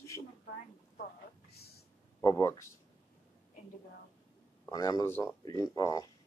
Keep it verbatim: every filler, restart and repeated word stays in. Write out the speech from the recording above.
Speaking of buying books. What books? Indigo. On Amazon? You can, well.